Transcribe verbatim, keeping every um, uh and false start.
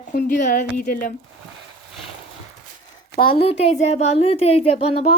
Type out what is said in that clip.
Kundiler, hadi gidelim. Ballı teyze, ballı teyze, bana bal.